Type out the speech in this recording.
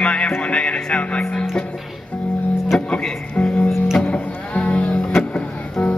My amp one day and it sounds like this. Okay.